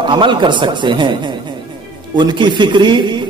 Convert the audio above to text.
अमल कर सकते हैं। उनकी फिक्री।